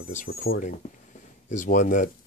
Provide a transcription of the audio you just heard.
This recording is one that